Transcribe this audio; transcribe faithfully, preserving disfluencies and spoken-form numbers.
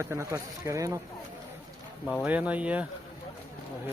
На Косівський ринок. Малина є.